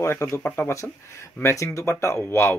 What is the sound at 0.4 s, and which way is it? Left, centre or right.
Speech, left.